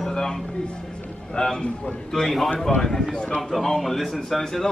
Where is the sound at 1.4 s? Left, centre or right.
Centre.